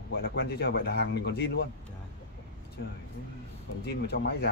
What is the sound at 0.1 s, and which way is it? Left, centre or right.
Speech, left.